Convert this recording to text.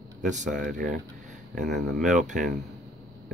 This side here, and then the middle pin.